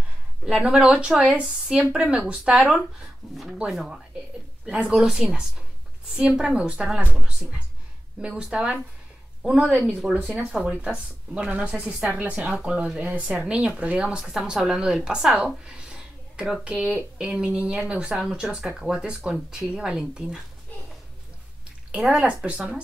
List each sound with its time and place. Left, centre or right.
0.5 s a woman's voice: centre
2.3 s speech: centre
4.6 s a woman's voice: centre
15.0 s a sound: centre
16.7 s a woman's voice: right
17.2 s speech: centre
22.1 s a woman's voice: centre